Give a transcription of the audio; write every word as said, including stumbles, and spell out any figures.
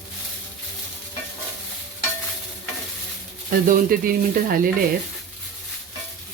आता दोन ते तीन मिनटं झालेले आहेत.